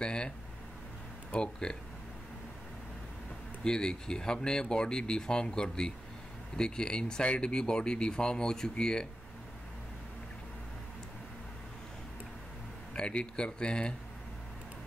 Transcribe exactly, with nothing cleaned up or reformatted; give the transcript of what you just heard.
हैं। ओके, ये देखिए हमने बॉडी डिफॉर्म कर दी। देखिए इनसाइड भी बॉडी डिफॉर्म हो चुकी है। एडिट करते हैं।